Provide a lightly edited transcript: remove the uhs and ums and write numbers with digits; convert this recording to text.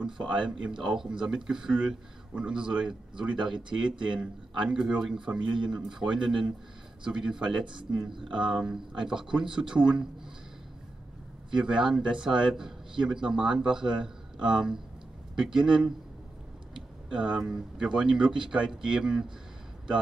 Und vor allem eben auch unser Mitgefühl und unsere Solidarität den Angehörigen, Familien und Freundinnen sowie den Verletzten einfach kundzutun. Wir werden deshalb hier mit einer Mahnwache beginnen. Wir wollen die Möglichkeit geben,